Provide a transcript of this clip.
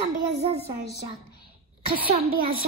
Birazdan saracak. Kasan birazdan.